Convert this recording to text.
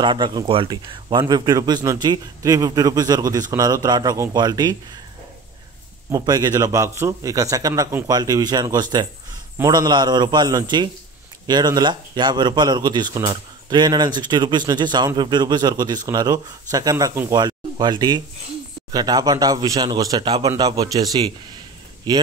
Third రకం quality 150 rupees నుంచి 350 rupees వరకు తీసుకున్నారు. థర్డ్ రకం క్వాలిటీ 30 కేజీల బాక్సు. ఇక సెకండ్ రకం క్వాలిటీ విషయానికి వస్తే 360 రూపాయల నుంచి 750 రూపాయల వరకు తీసుకున్నారు. 360 రూపీస్ నుంచి 750 రూపీస్ వరకు తీసుకున్నారు సెకండ్ రకం క్వాలిటీ. ఇక top and top విషయానికి వస్తే top and top వచ్చేసి.